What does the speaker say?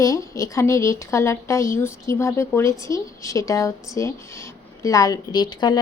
এখানে রেড কালারটা ইউজ কিভাবে করেছি সেটা হচ্ছে লাল রেড কালার।